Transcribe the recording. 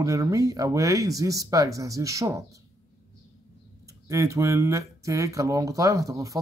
نرمي away these bags، هذه الشنط. It will take a long time، هتاخد.